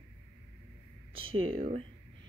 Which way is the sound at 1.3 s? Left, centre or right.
Right.